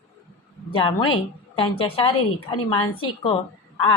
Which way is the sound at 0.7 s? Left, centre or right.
Centre.